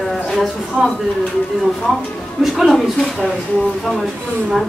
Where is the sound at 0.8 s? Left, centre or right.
Centre.